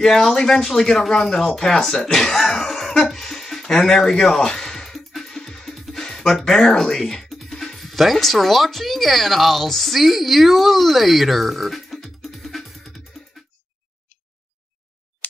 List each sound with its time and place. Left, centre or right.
0.0 s speech: centre
4.9 s music: centre
5.7 s music: centre
5.9 s music: centre
6.3 s speech: centre
7.2 s speech: centre